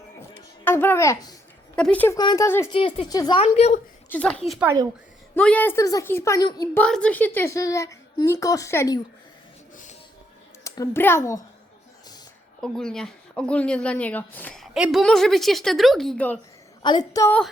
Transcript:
A prawie. Napiszcie w komentarzach, czy jesteście za Anglią, czy za Hiszpanią. No ja jestem za Hiszpanią i bardzo się cieszę, że Nico strzelił. Brawo. Ogólnie dla niego. Bo może być jeszcze drugi gol, ale to.